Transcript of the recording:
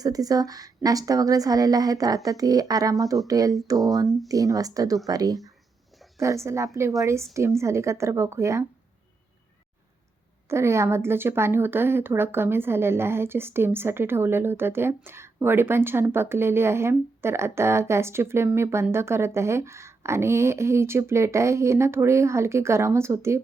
तिचं नाश्ता वगैरे झालेला आहे, तर आता ती आरामात उठेल 2-3 वाजता दुपारी. तर चला, आपली वडी स्टीम झाली का तर बघूया. तर यामधलं जे पाणी होतं हे थोडं कमी झालेलं आहे, जे स्टीमसाठी ठेवलेलं होतं ते. वडी पण छान पकलेली आहे. तर आता गॅसची फ्लेम मी बंद करत आहे आणि ही जी प्लेट आहे ही ना थोडी हलकी गरमच होती.